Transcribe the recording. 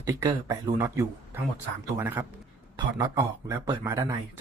สติ๊กเกอร์แปะรูน็อตอยู่ทั้งหมด 3 ตัวนะครับ ถอดน็อตออกแล้วเปิดมาด้านใน